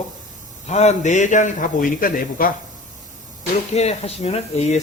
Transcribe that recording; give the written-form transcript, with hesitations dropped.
다 내장이 다 보이니까 내부가 이렇게 하시면은 AS.